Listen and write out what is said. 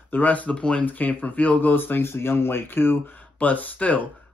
The rest of the points came from field goals thanks to Younghoe Koo, but still,